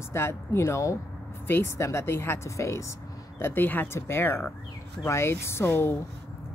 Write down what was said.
That, you know, faced them, that they had to face, that they had to bear, right? So